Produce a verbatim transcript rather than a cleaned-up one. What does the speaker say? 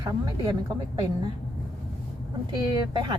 ไม่เรียนมันก็ไม่เป็นนะ บางทีไปหัด